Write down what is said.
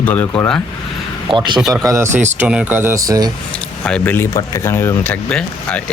ভাবে করা। কট সুতার কাজ আছে, স্টোনের কাজ আছে। আর বেলি পাটটা এখানে এরকম থাকবে। আর।